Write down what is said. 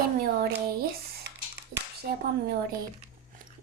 Yapamıyoruz. Hiçbir şey yapamıyoruz.